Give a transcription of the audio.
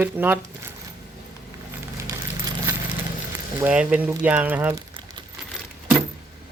ชุดน็อต แหวนเป็นลูกยางนะครับ